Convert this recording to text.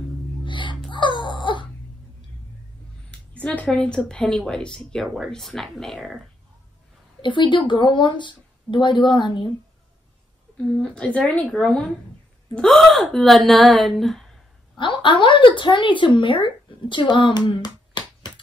Oh. He's gonna turn into Pennywise, your worst nightmare. If we do girl ones, do I do it on you? Is there any girl one? The Nun. I wanted to turn you to Mary, to.